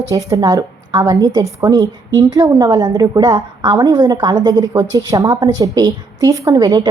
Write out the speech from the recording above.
చేస్తున్నారు. అవన్నీ తెలుసుకొని ఇంట్లో ఉన్న వాళ్ళందరూ కూడా అవని వదిన కాళ్ళ దగ్గరికి వచ్చి క్షమాపణ చెప్పి తీసుకుని వెళ్ళేట.